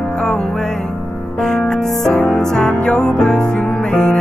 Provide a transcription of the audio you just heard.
Away. At the same time, your perfume made.